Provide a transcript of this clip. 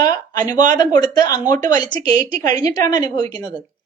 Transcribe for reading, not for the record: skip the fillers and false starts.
അനുവാദം കൊടുത്ത് അങ്ങോട്ട് വലിച്ച് കയറ്റി കഴിഞ്ഞിട്ടാണ് അനുഭവിക്കുന്നത്.